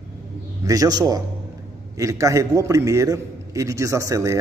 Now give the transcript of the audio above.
Veja só, ele carregou a primeira, ele desacelera.